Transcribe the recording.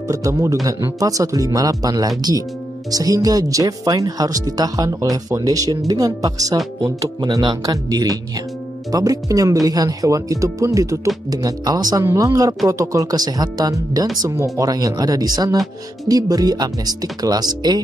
Bertemu dengan 4158 lagi, sehingga Jeff Fine harus ditahan oleh Foundation dengan paksa untuk menenangkan dirinya. Pabrik penyembelihan hewan itu pun ditutup dengan alasan melanggar protokol kesehatan dan semua orang yang ada di sana diberi amnesti kelas E.